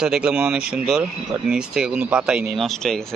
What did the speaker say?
দেখলে মনে অনেক সুন্দর, বাট নিচ থেকে কোনো পাতাই নেই, নষ্ট হয়ে গেছে।